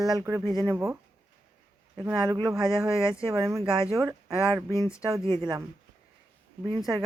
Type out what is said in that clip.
লাল করে ভেজে নেব। দেখুন আলুগুলো ভাজা হয়ে গেছে। এবার আমি গাজর আর বিনসটাও দিয়ে দিলাম। বিনস আর